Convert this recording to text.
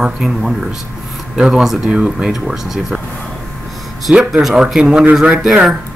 Arcane Wonders. They're the ones that do Mage Wars, and see if they're... So yep, there's Arcane Wonders right there.